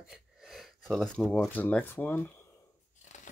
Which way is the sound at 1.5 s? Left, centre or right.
Left.